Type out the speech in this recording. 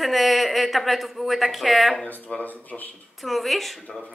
Ceny tabletów były takie. Telefon jest dwa razy droższy. Co mówisz? Twój telefon.